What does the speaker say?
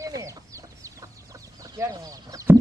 นี่แย่ง